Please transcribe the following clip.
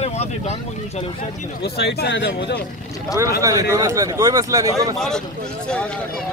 वहाँ से डांग उस साइड से आ जाओ। कोई मसला नहीं, कोई मसला नहीं, कोई मसला नहीं, कोई मसला नहीं।